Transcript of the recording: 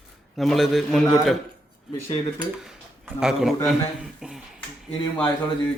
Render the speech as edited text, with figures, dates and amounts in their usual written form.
നമ്മളിത് മുൻകൂട്ടി വിഷ് ചെയ്തിട്ട് ആക്കണം. കൂട്ടുകാരനെ ഇനിയും ആയുസോടെ ജീവി.